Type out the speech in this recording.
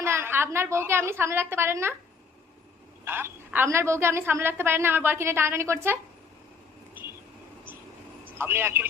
আপনার বউকে আপনি সামনে রাখতে পারেন না? হ্যাঁ? আপনার বউকে আপনি সামনে রাখতে পারেন না? আমার বরকে নিয়ে টানাটানি করছে। আপনি অ্যাকচুয়ালি।